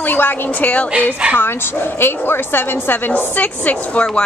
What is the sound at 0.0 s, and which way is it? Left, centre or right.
Speech, left.